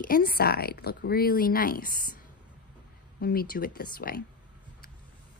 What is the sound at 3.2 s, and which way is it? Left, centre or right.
Speech, left.